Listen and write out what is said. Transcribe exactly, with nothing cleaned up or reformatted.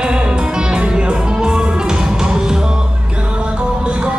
Mi amor. Mami, yo quiero la combi.